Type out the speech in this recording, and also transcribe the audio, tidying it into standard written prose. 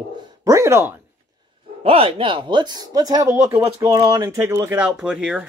Bring it on. All right, now let's have a look at what's going on and take a look at output here.